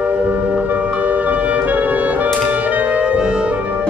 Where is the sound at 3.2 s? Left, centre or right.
Right.